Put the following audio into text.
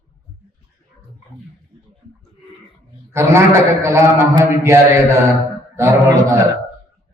ಕರ್ನಾಟಕ ಕಲಾ ಮಹಾವಿದ್ಯಾಲಯದ ಧಾರವಾಡದ.